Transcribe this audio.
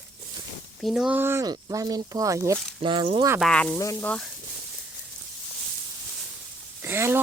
พี่น้องว่าแม่นพ่อเห็ดหนางัวบานแม่นบ่ หาเลาะ